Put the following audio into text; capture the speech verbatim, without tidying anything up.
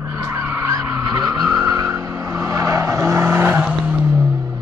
(no speech)